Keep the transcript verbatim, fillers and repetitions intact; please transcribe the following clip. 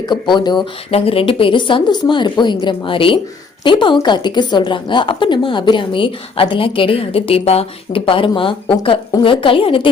போதும், நாங்க ரெண்டு பேரும் சந்தோஷமா இருப்போம்ங்கிற மாதிரி தீபாவும் கார்த்திக்கு சொல்றாங்க. அப்ப நம்ம அபிராமி, அதெல்லாம் கிடையாது தீபா, இங்க பாருமா, உங்க உங்க கல்யாணத்தை.